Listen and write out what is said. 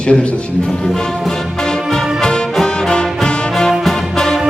1773.